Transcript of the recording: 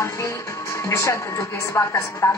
मंत्री निशंक जो कि इस वक्त अस्पताल।